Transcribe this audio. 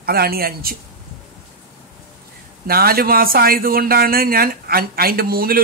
അതാണ് ഈ 5. 4 മാസമായതുകൊണ്ടാണ് ഞാൻ അതിന്റെ മൂന്നിലൊരു.